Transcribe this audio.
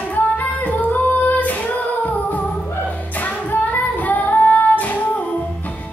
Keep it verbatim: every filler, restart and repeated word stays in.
I'm gonna lose you. I'm gonna love you.